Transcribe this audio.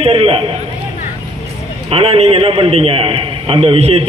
தெரியல. ஆனா நீங்க என்ன பண்ணிட்டீங்க, அந்த விஷயத்தை.